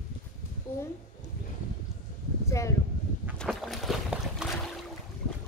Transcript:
1, 0.